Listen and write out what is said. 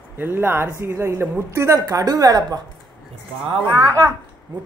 எல்லாம் அரிசி இல்லை, முத்து தான் கடும் வேலைப்பா. பாவம்.